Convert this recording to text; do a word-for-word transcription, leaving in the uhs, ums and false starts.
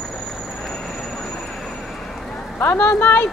¡Vamos, Maite!